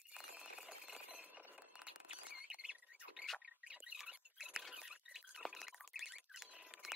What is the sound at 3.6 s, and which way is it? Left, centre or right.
Frog, right.